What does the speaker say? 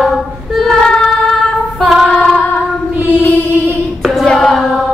La, fa, mi, do.